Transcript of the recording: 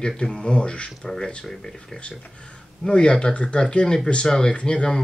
Где ты можешь управлять своими рефлексами. Ну, я так и картины писал, и книгам.